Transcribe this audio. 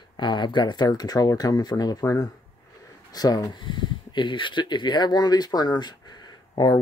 I've got a third controller coming for another printer. So if you have one of these printers or